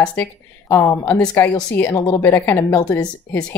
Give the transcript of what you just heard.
On this guy, you'll see it in a little bit. I kind of melted his